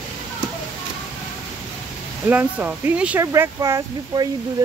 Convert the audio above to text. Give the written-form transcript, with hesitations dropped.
Alonso, finish your breakfast before you do the